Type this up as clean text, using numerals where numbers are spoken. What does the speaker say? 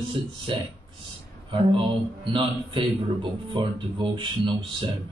Illicit sex are all not favorable for devotional service.